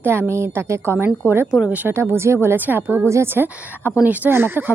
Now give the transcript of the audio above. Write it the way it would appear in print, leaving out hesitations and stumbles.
আমি তাকে কমেন্ট করে পুরো বিষয়টা বুঝিয়ে বলেছি, আপু বুঝেছে, আপু নিশ্চয়ই আমাকে ক্ষমা।